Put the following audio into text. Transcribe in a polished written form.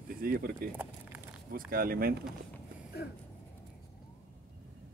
Te sigue porque busca alimento.